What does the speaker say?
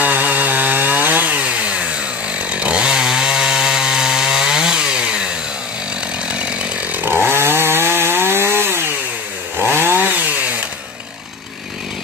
(no speech)